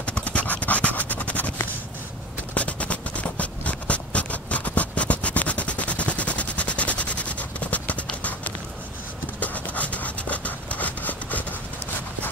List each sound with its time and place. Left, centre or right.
0.0 s scratch: left
2.5 s writing: left
8.2 s clip-clop: left
9.4 s rub: left